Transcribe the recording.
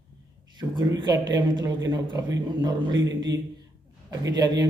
شوگر وی گھٹ ہے، مطلب کہ نا کافی نارمل ہی رہندی ہے۔ اگے زیادیاں۔